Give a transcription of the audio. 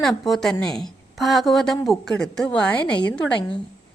അപ്പോൾ തന്നെ ഭാഗവതം ബുക്കെടുത്ത് വായനയും തുടങ്ങി.